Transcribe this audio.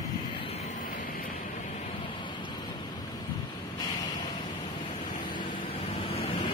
(no speech)